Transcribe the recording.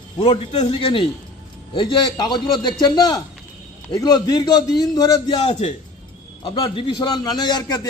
পুরো ডিটেলস লিখে নিই। এই যে কাগজগুলো দেখছেন না, এগুলো দীর্ঘদিন ধরে দেওয়া আছে। আপনার ডিভিশনাল ম্যানেজারকে।